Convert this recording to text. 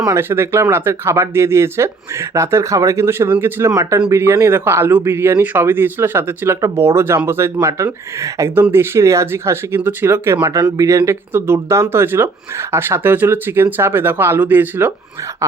আর এসে দেখলাম রাতের খাবার দিয়ে দিয়েছে। রাতের খাবারে কিন্তু সেদিনকে ছিল মাটন বিরিয়ানি। দেখো আলু বিরিয়ানি সবই দিয়েছিল, সাথে ছিল একটা বড় jumbo size mutton, একদম দেশি রেয়াজি খাসি কিন্তু ছিল। মাটন বিরিয়ানিটা কিন্তু দুর্দান্ত হয়েছিল। আর সাথে হয়েছিল চিকেন চাপ, এ দেখো আলু দিয়েছিল।